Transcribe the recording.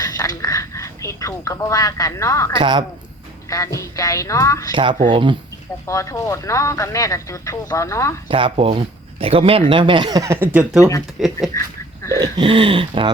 อันผิดถูกก็บ่ว่ากันเนาะ ครับ คันถูกก็ดีใจเนาะ ครับผม ก็ขอโทษเนาะ กับแม่ก็จุดธูปเอาเนาะ ครับผม แต่ก็แม่นนะแม่ จุดธูป